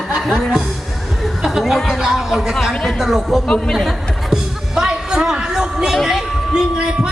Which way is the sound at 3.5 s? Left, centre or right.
Centre.